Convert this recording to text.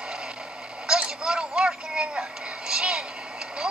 Because you go to work and then she.